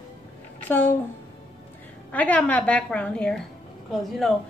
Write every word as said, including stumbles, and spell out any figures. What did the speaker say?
So I got my background here because, you know,